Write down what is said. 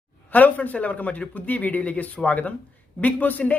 Hello friends, എല്ലാവർക്കും മറ്റൊരു പുതിയ വീഡിയോയിലേക്ക് സ്വാഗതം. ബിഗ് ബോസിന്റെ